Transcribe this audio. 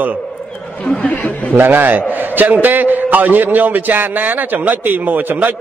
ហ្នឹងហើយ ចឹងទេឲ្យញាតិញោមពិចារណាណា។ ចំណុចទី1 ចំណុច។